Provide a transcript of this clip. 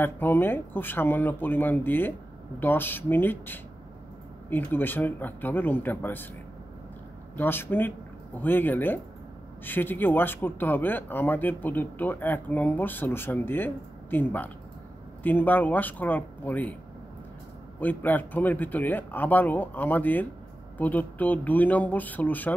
প্ল্যাটফর্মে খুব সামান্য পরিমাণ দিয়ে 10 মিনিট ইনকিউবেশনে রাখতে হবে রুম টেম্পারেচারে। 10 মিনিট হয়ে গেলে সেটিকে ওয়াশ করতে হবে আমাদের প্রদত্ত 1 নম্বর সলিউশন দিয়ে তিনবার। তিনবার ওয়াশ করার পরে ওই প্ল্যাটফর্মের ভিতরে আবারও আমাদের প্রদত্ত 2 নম্বর সলিউশন।